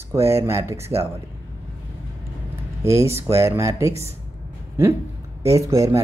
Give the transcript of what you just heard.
Square matrix కావాలి. A square matrix.